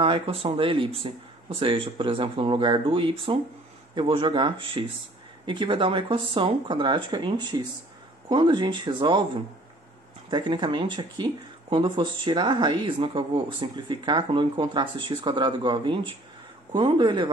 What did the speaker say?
A equação da elipse. Ou seja, por exemplo, no lugar do y, eu vou jogar x. E que vai dar uma equação quadrática em x. Quando a gente resolve, tecnicamente aqui, quando eu fosse tirar a raiz, no que eu vou simplificar, quando eu encontrasse x quadrado igual a 20, quando eu elevar